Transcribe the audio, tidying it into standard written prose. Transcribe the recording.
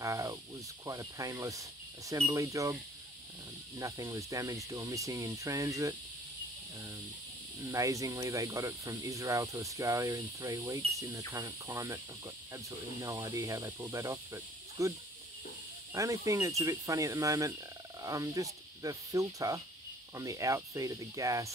Was quite a painless assembly job. Nothing was damaged or missing in transit. Amazingly, they got it from Israel to Australia in 3 weeks in the current climate. I've got absolutely no idea how they pulled that off, but it's good. Only thing that's a bit funny at the moment, just the filter on the outfeed of the gas.